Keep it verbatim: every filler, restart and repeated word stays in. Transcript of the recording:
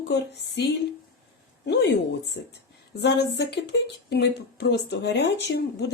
Цукор, сіль, ну і оцет. Зараз закипить, і ми просто гарячим будемо.